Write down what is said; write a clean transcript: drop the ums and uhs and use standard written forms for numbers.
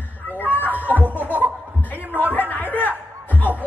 โอ้โห ไอ้นี่มันโหดแค่ไหนเนี่ย โอ้โห